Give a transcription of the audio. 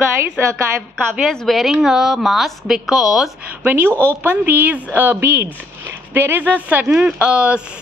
Guys, Kavya is wearing a mask because when you open these beads, there is a sudden